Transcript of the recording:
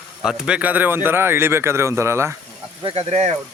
ಹತ್ಬೇಕಾದ್ರೆ ಒಂಥರ, ಇಳಿಬೇಕಾದ್ರೆ ಒಂಥರ ಅಲ್ಲ? ಹತ್ಬೇಕಾದ್ರೆ.